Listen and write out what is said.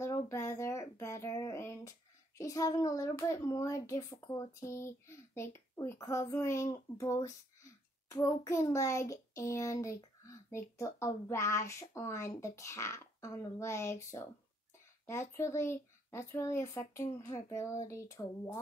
Little better, and she's having a little bit more difficulty like recovering both broken leg and a rash on the cat on the leg. So that's really affecting her ability to walk.